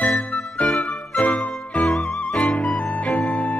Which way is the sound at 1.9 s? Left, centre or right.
Centre.